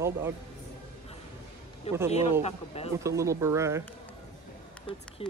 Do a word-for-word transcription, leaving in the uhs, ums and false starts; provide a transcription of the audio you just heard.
Dog. With a little Taco Bell. With a little beret. That's cute.